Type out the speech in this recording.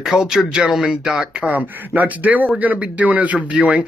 theculturedgentleman.com. Now today what we're going to be doing is reviewing